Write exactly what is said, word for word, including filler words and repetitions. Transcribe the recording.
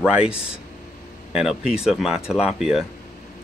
Rice and a piece of my tilapia.